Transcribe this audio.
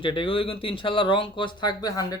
এগুলো কিন্তু ইনশাল্লাহ রং কোচ থাকবে 100।